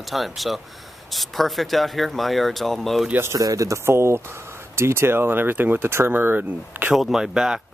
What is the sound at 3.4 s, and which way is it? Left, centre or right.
Speech, right.